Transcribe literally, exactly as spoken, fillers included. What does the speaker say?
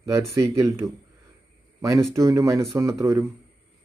That's equal to minus two into minus one എത്ര വരും?